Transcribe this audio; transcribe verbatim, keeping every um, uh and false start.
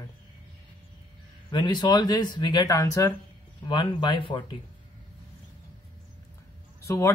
When we solve this, we get answer one by forty. So what